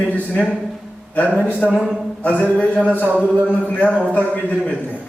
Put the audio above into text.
Meclisi'nin Ermenistan'ın Azerbaycan'a saldırılarını kınayan ortak bildirim metni.